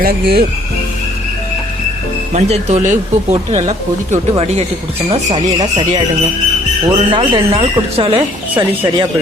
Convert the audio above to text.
மிளகு, மஞ்சள்தூள், உப்பு போட்டு நல்லா கொதிக்க விட்டு வடிகட்டி குடித்தோம்னா சளியெல்லாம் சரியாயிடுங்க. ஒரு நாள் 2 நாள் குடித்தாலே சளி சரியாக போயிடும்.